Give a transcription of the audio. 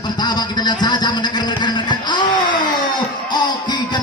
Pertama kita lihat saja menekan. Oh, Oki.